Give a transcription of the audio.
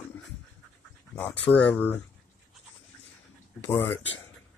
Not forever, but